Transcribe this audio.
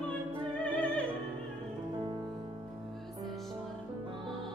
Que c'est charmant.